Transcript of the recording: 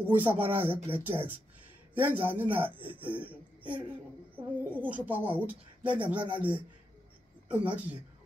Ukuyisamaraza black tax yenzani na? Ukuhlupha kwayo ukuthi le ndaba nale engathi nje.